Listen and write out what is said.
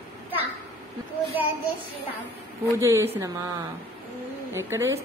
పూజ చేసినాం. పూజ చేసినామా? ఎక్కడ?